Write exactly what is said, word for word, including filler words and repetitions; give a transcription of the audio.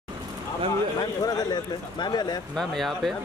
Ma'am थोड़ा सा left में, मैम या लेफ्ट। मैम यहाँ पे।